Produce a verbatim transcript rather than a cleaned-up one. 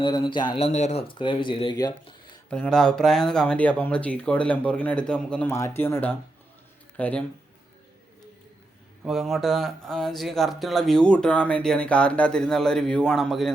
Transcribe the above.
ഒന്ന് ചാനലൊന്ന് കയറി സബ്സ്ക്രൈബ് ചെയ്തേക്കുക. അപ്പോൾ നിങ്ങളുടെ അഭിപ്രായം ഒന്ന് കമൻറ്റ് ചെയ്യുക. അപ്പോൾ നമ്മൾ ചീറ്റ് കോഡ് ലംബോർഗിനി എടുത്ത് നമുക്കൊന്ന് മാറ്റി ഒന്ന് ഇടാം. കാര്യം നമുക്കങ്ങോട്ട് കറക്റ്റുള്ള വ്യൂ കിട്ടാൻ വേണ്ടിയാണ് ഈ കാറിന്റെ അകത്ത് ഇരുന്നുള്ള ഒരു വ്യൂ ആണ് നമുക്കിനി.